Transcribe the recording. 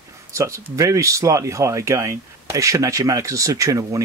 So it's very slightly higher gain. It shouldn't actually matter because it's still tunable.